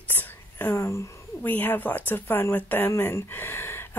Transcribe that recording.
We have lots of fun with them, and